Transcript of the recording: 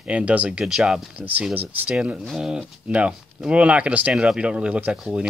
and does a good job. Let's see, does it stand? No, we're not going to stand it up. You don't really look that cool.